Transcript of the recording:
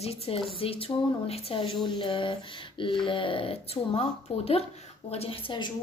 زيت الزيتون، ونحتاجوا الثومه بودر، وغادي نحتاجوا.